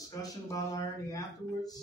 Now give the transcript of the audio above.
Discussion about irony afterwards.